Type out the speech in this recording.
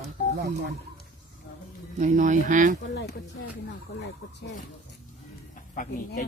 หน่อยๆหาง กดไลค์กดแชร์พี่น้องกดไลค์กดแชร์ ฝักนี่ใจ